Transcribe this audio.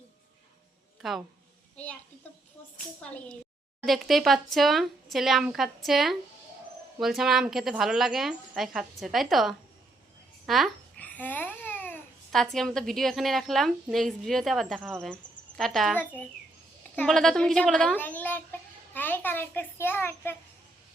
খাও। দেখতেই পাচ্ছ ছেলে আম খাচ্ছে, বলছে আমার আম খেতে ভালো লাগে তাই খাচ্ছে, তাই তো? হ্যাঁ। হ্যাঁ। তো আজকের মতো ভিডিও এখানে রাখলাম, নেক্সট ভিডিওতে আবার দেখা হবে। টাটা। বলে দাও, তুমি কিছু বলে দাও। একটা লাইক আর একটা শেয়ার একটা।